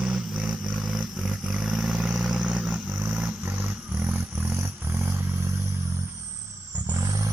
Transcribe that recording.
(no speech)